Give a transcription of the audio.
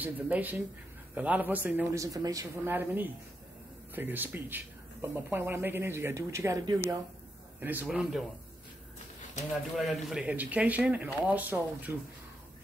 Information. A lot of us, they know this information from Adam and Eve. Figure of speech. But my point what I'm making is you gotta do what you gotta do, yo. And this is what I'm doing. And I do what I gotta do for the education and also to